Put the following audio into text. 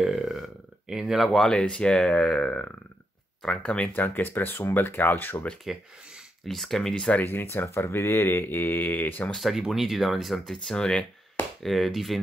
E nella quale si è francamente anche espresso un bel calcio, perché gli schemi di Sarri si iniziano a far vedere e siamo stati puniti da una disattenzione difensiva.